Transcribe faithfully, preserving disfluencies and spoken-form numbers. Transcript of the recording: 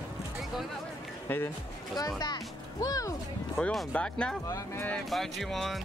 Are you going that way? Nathan. Going back. Woo! We're going back now? Bye, mate. Bye, G one.